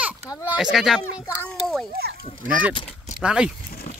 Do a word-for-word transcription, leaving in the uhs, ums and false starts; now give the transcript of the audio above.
អេសកាចាប់ មានកង់មួយ ពីណាទៀតឡានអី?